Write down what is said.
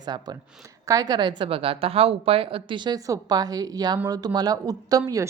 आपण काय करायचं बघा, आता हा उपाय अतिशय सोपा आहे, यामुळे तुम्हाला उत्तम यश.